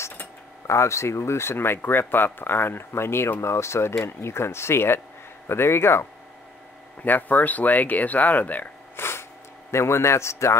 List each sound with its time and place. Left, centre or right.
0.7 s speech: left
7.0 s speech: left
8.9 s snort: left
9.7 s speech: left